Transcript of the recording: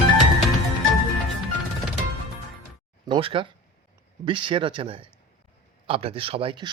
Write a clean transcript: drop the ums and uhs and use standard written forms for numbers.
নমস্কার, বিশ্বের রচনায় আপনাদের সবাইকে।